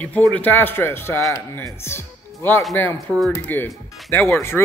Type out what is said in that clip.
You pull the tie straps tight and it's locked down pretty good. That works real.